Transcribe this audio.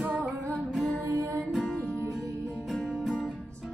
For a million years.